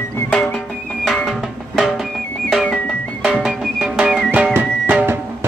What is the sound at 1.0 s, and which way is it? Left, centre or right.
Music, centre.